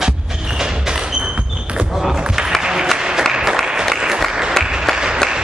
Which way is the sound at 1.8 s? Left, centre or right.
Centre.